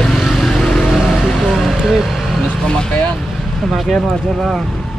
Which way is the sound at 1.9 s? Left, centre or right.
Centre.